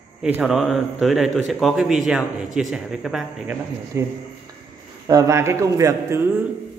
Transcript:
Thì sau đó tới đây tôi sẽ có cái video để chia sẻ với các bác để các bác hiểu thêm. Và cái công việc thứ